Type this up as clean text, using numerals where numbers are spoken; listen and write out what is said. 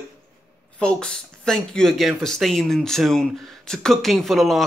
Folks, thank you again for staying in tune to Cooking for the Lost.